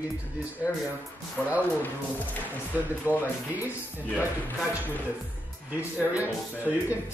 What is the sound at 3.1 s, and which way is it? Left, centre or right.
Speech, right.